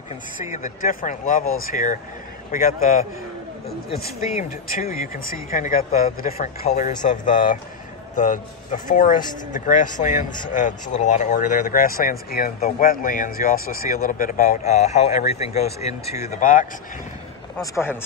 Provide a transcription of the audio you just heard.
You can see the different levels here. We got it's themed too. You can see you kind of got the different colors of the forest, the grasslands. It's a little out of order there. The grasslands and the wetlands. You also see a little bit about how everything goes into the box. Let's go ahead and